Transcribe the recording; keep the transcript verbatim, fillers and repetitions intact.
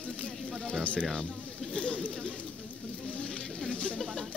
To já si dám.